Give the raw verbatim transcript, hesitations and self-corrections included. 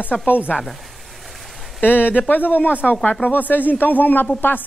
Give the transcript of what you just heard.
Essa pousada. É, depois eu vou mostrar o quarto para vocês, então vamos lá pro passeio.